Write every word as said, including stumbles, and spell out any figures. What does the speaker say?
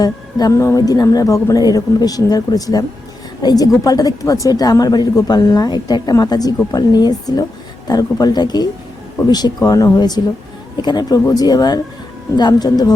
রামনবমীর দিন আমরা ভগবানের এরকমভাবে শৃঙ্গার করেছিলাম। আর এই যে গোপালটা দেখতে পাচ্ছ, এটা আমার বাড়ির গোপাল না, এটা একটা মাতাজি গোপাল নিয়ে এসেছিল, তার গোপালটাকেই অভিষেক করানো হয়েছিল। এখানে প্রভুজি আবার রামচন্দ্র।